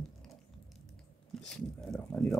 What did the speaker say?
Bismillahirrahmanirrahim.